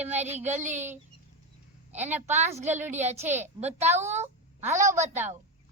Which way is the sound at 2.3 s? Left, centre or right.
Centre.